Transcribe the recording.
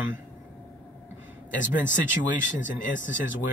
There's been situations and instances where